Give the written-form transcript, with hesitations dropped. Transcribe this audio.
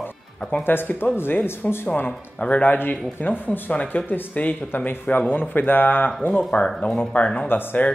Acontece que todos eles funcionam. Na verdade, o que não funciona que eu testei, que eu também fui aluno, foi da Unopar. Da Unopar não dá certo.